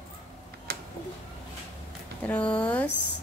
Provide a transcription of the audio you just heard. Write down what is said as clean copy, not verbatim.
Terus.